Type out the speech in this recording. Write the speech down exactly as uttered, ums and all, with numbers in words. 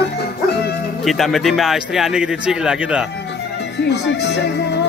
Κοίτα με τι μαεστρία ανοίγει την τσίχλα, κοίτα.